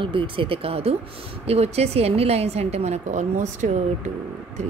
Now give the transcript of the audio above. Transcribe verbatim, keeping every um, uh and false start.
Beads అయితే కాదు. ఇవి వచ్చేసి ఎన్ని లైన్స్ అంటే మనకు almost two three.